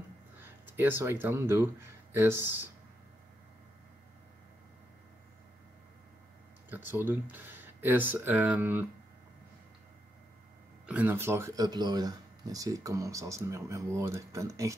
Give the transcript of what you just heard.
Het eerste wat ik dan doe is, ik ga het zo doen, is mijn vlog uploaden. Je ziet, ik kom zelfs niet meer op mijn woorden. Ik ben echt